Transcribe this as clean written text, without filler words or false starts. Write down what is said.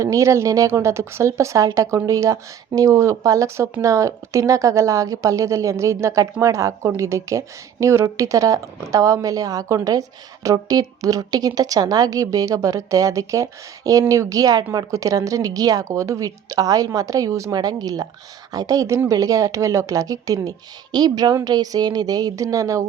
ನೀರಲ್ಲಿ ನೆನೆ ಹಾಕೊಂಡು ಅದಕ್ಕೆ ಸ್ವಲ್ಪ ಸಾಲ್ಟ್ ಹಾಕ್ಕೊಂಡು, ಈಗ ನೀವು ಪಾಲಕ್ ಸೊಪ್ಪನ್ನ ತಿನ್ನೋಕ್ಕಾಗಲ್ಲ ಹಾಗೆ ಪಲ್ಯದಲ್ಲಿ ಅಂದರೆ ಇದನ್ನ ಕಟ್ ಮಾಡಿ ಹಾಕ್ಕೊಂಡು ಇದಕ್ಕೆ ನೀವು ರೊಟ್ಟಿ ಥರ ತವಾ ಮೇಲೆ ಹಾಕ್ಕೊಂಡ್ರೆ ರೊಟ್ಟಿಗಿಂತ ಚೆನ್ನಾಗಿ ಬೇಗ ಬರುತ್ತೆ. ಅದಕ್ಕೆ ಏನು ನೀವು ಗೀ ಆ್ಯಡ್ ಮಾಡ್ಕೋತೀರ ಅಂದರೆ ಗೀ ಹಾಕ್ಬೋದು, ವಿತ್ ಆಯಿಲ್ ಮಾತ್ರ ಯೂಸ್ ಮಾಡೋಂಗಿಲ್ಲ, ಆಯಿತಾ? ಇದನ್ನು ಬೆಳಗ್ಗೆ 12 ಓ ಕ್ಲಾಕಿಗೆ ತಿನ್ನಿ. ಈ ಬ್ರೌನ್ ರೈಸ್ ಏನಿದೆ ಇದನ್ನು ನಾವು.